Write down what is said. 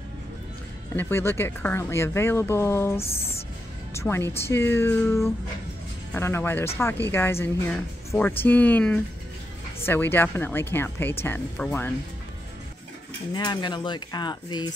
And if we look at currently availables, 22. I don't know why there's hockey guys in here. 14. So we definitely can't pay 10 for one. And now I'm going to look at the